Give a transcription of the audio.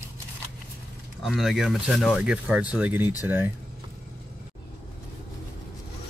I'm gonna get them a $10 gift card so they can eat today.